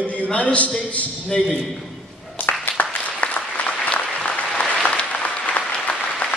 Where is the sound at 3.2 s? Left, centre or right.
Left.